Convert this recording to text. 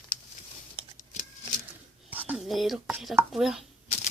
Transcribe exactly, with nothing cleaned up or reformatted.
네, 이렇게 해놨고요.